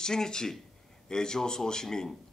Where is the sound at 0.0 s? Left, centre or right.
Centre.